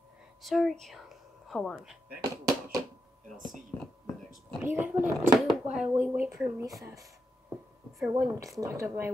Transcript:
Sorry. Hold on. Thanks for watching, and I'll see you in the next one. What do you guys want to do while we wait for recess? For one, you just knocked up my